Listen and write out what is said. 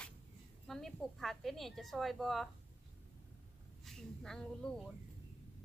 มันมีปลูกผักเด้เนี่ย จะซอยบ่ นางลูลู